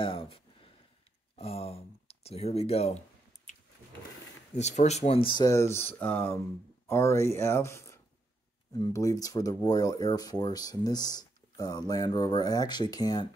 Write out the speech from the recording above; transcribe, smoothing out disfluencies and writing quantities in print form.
So here we go. This first one says RAF, and I believe it's for the Royal Air Force. And this Land Rover, I actually can't.